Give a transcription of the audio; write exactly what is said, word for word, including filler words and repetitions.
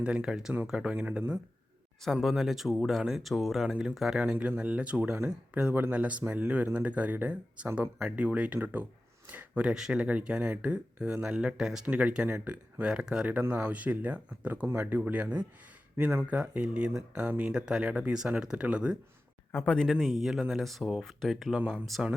എന്തായാലും കഴിച്ച് നോക്കാം കേട്ടോ എങ്ങനെയുണ്ടെന്ന്. സംഭവം നല്ല ചൂടാണ്. ചോറാണെങ്കിലും കറിയാണെങ്കിലും നല്ല ചൂടാണ്. പിന്നെ അതുപോലെ നല്ല സ്മെല്ല് വരുന്നുണ്ട് കറിയുടെ. സംഭവം അടിപൊളിയായിട്ടുണ്ട് കേട്ടോ. ഒരു രക്ഷയില്ല കഴിക്കാനായിട്ട്. നല്ല ടേസ്റ്റുണ്ട് കഴിക്കാനായിട്ട്. വേറെ കറിയുടെ ഒന്നും ആവശ്യമില്ല, അത്രക്കും അടിപൊളിയാണ്. ഇനി നമുക്ക് ആ എല്ലിന്ന് ആ മീനിന്റെ തലയുടെ പീസാണ് എടുത്തിട്ടുള്ളത്. അപ്പോൾ അതിന്റെ നെയ്യെല്ലാം നല്ല സോഫ്റ്റായിട്ടുള്ള മാംസമാണ്.